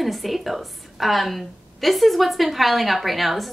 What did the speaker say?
Gonna save those. This is what's been piling up right now. This is